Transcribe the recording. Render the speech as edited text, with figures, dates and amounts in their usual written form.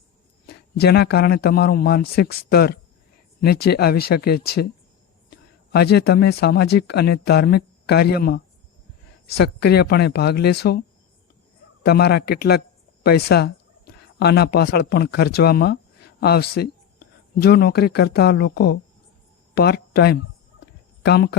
જેના કારણે તમારું માનસિક સ્તર નીચે આવી શકે છે. આજે તમે સામાજિક અને ધાર્મિક કાર્યમાં સક્રિયપણે ભાગ લેશો. તમારા કેટલાક પૈસા આના પાછળ પણ ખર્ચવામાં આવશે. જો નોકરી કરતા લોકો પાર્ટ ટાઈમ કામ.